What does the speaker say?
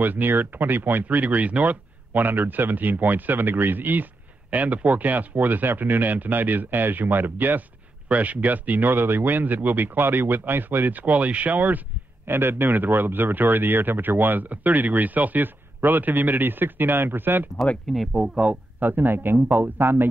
Was near 20.3 degrees north, 117.7 degrees east. And the forecast for this afternoon and tonight is, as you might have guessed, fresh gusty northerly winds. It will be cloudy with isolated squally showers. And at noon at the Royal Observatory, the air temperature was 30 degrees Celsius, relative humidity 69%. 海域天氣報告，首先係警報，汕尾。